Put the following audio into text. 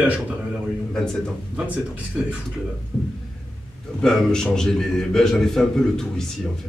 Âge quand t'arrives à La Réunion? 27 ans. 27 ans. Qu'est-ce que t'avais foutre là-bas? Ben, me changer les. Ben, j'avais fait un peu le tour ici, en fait.